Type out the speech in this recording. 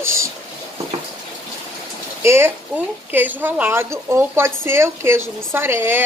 E o queijo ralado, ou pode ser o queijo mussarela.